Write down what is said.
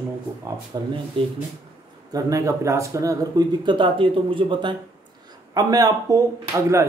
को आप कर लें, देख लें, करने का प्रयास करें। अगर कोई दिक्कत आती है तो मुझे बताएं। अब मैं आपको अगला।